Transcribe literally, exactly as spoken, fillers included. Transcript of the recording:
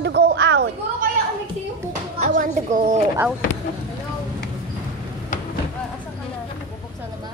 To go out. Siguro kaya umiksi yung buko. I want to go out. Hello. Ah, asa ka na? Bubuksan na ba?